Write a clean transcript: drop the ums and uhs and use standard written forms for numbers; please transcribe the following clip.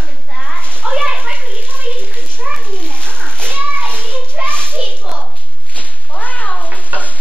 With that. Oh yeah, Michael, you told me you could trap me in it, huh? Yeah, you can trap people. Wow.